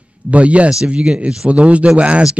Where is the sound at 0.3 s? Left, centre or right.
Right.